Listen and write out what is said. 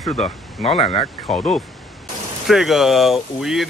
市的老奶奶烤豆腐。这个五一。